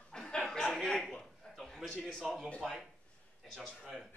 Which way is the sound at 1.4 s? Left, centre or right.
Centre.